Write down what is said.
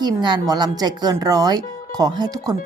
ทีมงานหมอลำใจเกินร้อย ขอให้ทุกคน